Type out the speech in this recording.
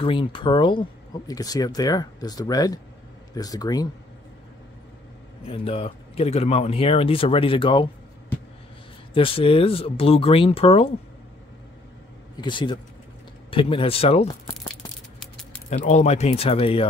Green Pearl. Oh, you can see it there. There's the red. There's the green. And get a good amount in here. And these are ready to go. This is blue-green pearl. You can see the pigment has settled. And all of my paints have a